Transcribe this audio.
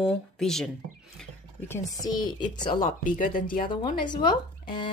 Vision. You can see it's a lot bigger than the other one as well.